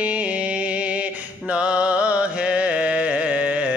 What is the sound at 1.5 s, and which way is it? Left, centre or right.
Music, right.